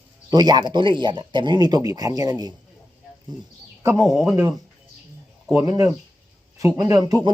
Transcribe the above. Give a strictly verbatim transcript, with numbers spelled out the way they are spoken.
ตัวอยากกับตัวละเอียดอะแต่มันไม่มีตัวบีบคั้นแค่นั้นเอง ก็โมโหเหมือนเดิม โกรธเหมือนเดิม สุขเหมือนเดิมทุกข์เหมือน